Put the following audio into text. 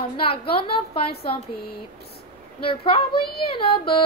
I'm not gonna find some peeps. They're probably in a bush.